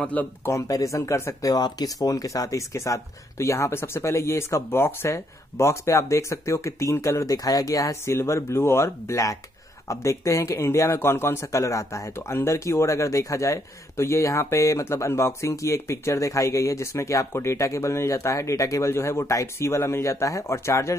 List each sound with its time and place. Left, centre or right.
0.0 s speech: centre
0.5 s speech: left
1.5 s speech: left
8.0 s speech: left